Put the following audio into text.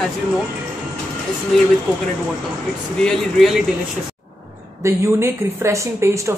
As you know, it's made with coconut water. It's really, really delicious. The unique, refreshing taste of